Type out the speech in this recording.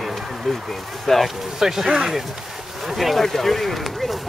And lose beans. Exactly. Start shooting and start shooting and.